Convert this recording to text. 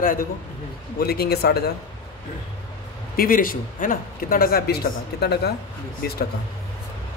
रहा है देखो, वो लिखेंगे 60,000। पीवी रेशियो है ना, कितना टका है? 20 टका। कितना टका? 20 टका।